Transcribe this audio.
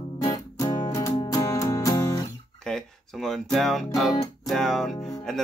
Okay, so I'm going down, up, down, and then